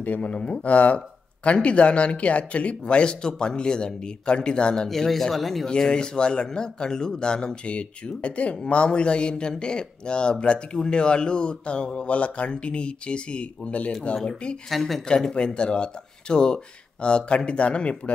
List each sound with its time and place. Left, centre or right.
0.0 s speech: left
4.8 s speech: centre
5.9 s speech: left
14.1 s speech: left
14.7 s speech: centre
15.0 s speech: left